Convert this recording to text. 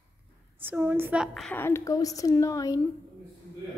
So once that hand goes to 9.